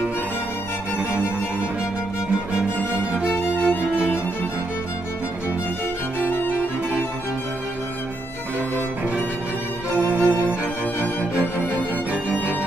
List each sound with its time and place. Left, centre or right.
3.3 s music: left
6.1 s music: left
9.9 s music: right